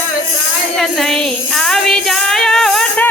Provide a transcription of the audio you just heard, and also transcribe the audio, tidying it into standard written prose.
નહીં આવી જાય.